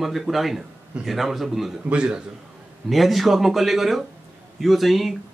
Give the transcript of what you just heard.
मात्रै कुरा होइन, राम्रोसँग बुझ्नु। बुझिरहेको छु। न्यायाधीशको हकमा कसले गर्यो? यो चाहिँ।